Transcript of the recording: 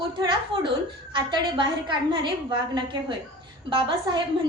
कोथळा फोडून आतडे बाहेर काढणारे वाघनखे होय. बाबासाहेब.